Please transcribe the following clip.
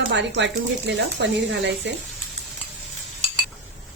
बारीक वाटून घेतलेलं पनीर घालायचे.